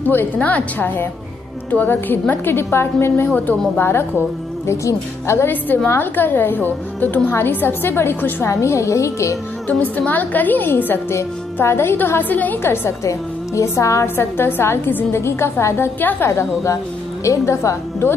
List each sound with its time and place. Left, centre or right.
0.0 s a woman's voice: left
0.4 s a woman's voice: left
3.3 s a woman's voice: left
4.6 s a woman's voice: left
5.9 s a woman's voice: left
8.5 s a woman's voice: left
9.7 s a woman's voice: left
12.6 s a woman's voice: left
13.6 s a woman's voice: left
14.0 s a woman's voice: left
16.0 s a woman's voice: left
16.3 s a woman's voice: left